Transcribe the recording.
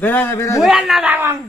বেড়া যা, বেড়া যা। মুই আর না থাকবাং।